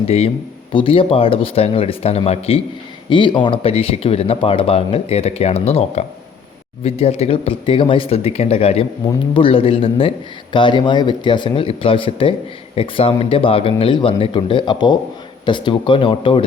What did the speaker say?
ന്റെയും പുതിയ പാഠപുസ്തകങ്ങൾ അടിസ്ഥാനമാക്കി ഈ ഓണപ്പരീക്ഷയ്ക്ക് വരുന്ന പാഠഭാഗങ്ങൾ ഏതൊക്കെയാണെന്ന് നോക്കാം. വിദ്യാർത്ഥികൾ പ്രത്യേകമായി ശ്രദ്ധിക്കേണ്ട കാര്യം, മുൻപുള്ളതിൽ നിന്ന് കാര്യമായ വ്യത്യാസങ്ങൾ ഇപ്രാവശ്യത്തെ എക്സാമിന്റെ ഭാഗങ്ങളിൽ വന്നിട്ടുണ്ട്. അപ്പോൾ ടെക്സ്റ്റ് ബുക്കോ നോട്ടോ.